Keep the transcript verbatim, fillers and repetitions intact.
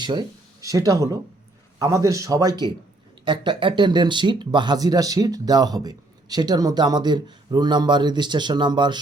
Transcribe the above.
বিষয় সেটা হলো আমাদের সবাইকে একটা অ্যাটেন্ডেন্স শিট বা হাজিরা শিট দেওয়া হবে। সেটার মধ্যে আমাদের roll number, registration number.